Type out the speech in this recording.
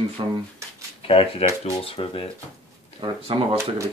From Character deck duels for a bit. Or some of us took a